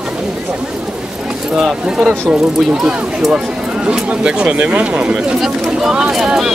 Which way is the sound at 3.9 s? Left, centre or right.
Right.